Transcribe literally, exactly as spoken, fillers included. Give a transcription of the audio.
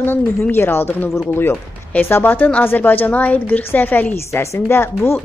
Mühüm yer aldığını vurğulayıb. Hesabatın Azərbaycana aid qırx səhifəlik hissəsində bu